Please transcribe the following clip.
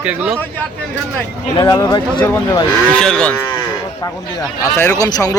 এগুলো এটা যাবে ভাই কিশোরগঞ্জে ভাই। কিশোরগঞ্জ। পাকুন্দিয়া। আচ্ছা, এরকম সংগ্রহ।